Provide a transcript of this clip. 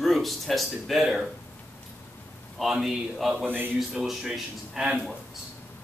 Groups tested better on the when they used illustrations and words.